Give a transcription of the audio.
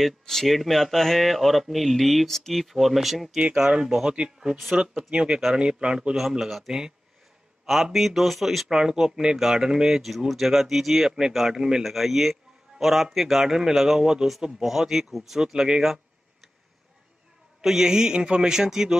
ये शेड में आता है और अपनी लीव्स की फॉर्मेशन के कारण, बहुत ही खूबसूरत पत्तियों के कारण ये प्लांट को जो हम लगाते हैं। आप भी दोस्तों इस प्लांट को अपने गार्डन में ज़रूर जगह दीजिए, अपने गार्डन में लगाइए और आपके गार्डन में लगा हुआ दोस्तों बहुत ही खूबसूरत लगेगा। तो यही इन्फॉर्मेशन थी दोस्तों।